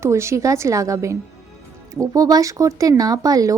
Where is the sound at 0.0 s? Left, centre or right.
Right.